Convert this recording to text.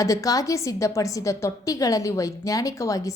ಅದಕ್ಕಾಗಿ ಸಿದ್ಧಪಡಿಸಿದ ತೊಟ್ಟಿಗಳಲ್ಲಿ ವೈಜ್ಞಾನಿಕವಾಗಿ.